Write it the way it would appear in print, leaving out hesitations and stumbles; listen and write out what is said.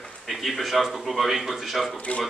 Ekipe Šahovskog kluba Vinkovci i Šahovskog kluba.